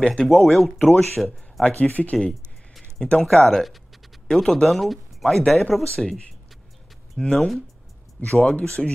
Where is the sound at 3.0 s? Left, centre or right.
Centre.